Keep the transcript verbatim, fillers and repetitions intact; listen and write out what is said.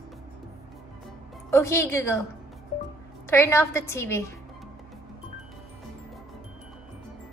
Okay, Google, turn off the T V.